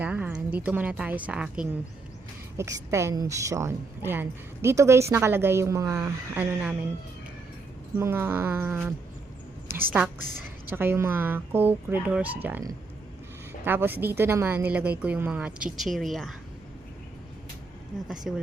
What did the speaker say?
Dito muna tayo sa aking extension. Ayan. Dito guys nakalagay yung mga ano namin, mga stocks, tsaka yung mga Coke, Red Horse dyan. Tapos dito naman nilagay ko yung mga chichirya. Kasi wala.